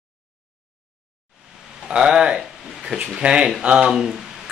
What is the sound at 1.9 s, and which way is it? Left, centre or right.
Speech, centre.